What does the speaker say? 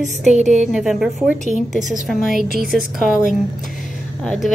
Is dated November 14th. This is from my Jesus Calling.